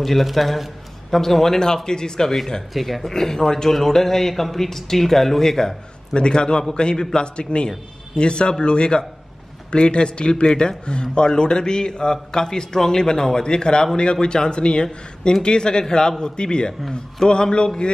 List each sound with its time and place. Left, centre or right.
0.0 s a man's voice: centre; by 2.3 s left
2.7 s a man's voice: centre
3.0 s speech: centre
6.1 s a man's voice: left